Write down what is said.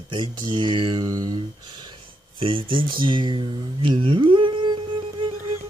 Thank you. Say thank you.